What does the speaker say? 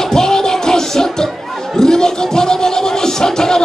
Parabakasanta. Ribaka parabalababa.